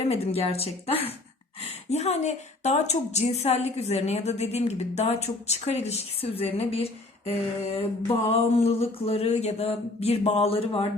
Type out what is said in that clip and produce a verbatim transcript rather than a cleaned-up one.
Gerçekten. Yani daha çok cinsellik üzerine ya da dediğim gibi daha çok çıkar ilişkisi üzerine bir e, bağımlılıkları ya da bir bağları var.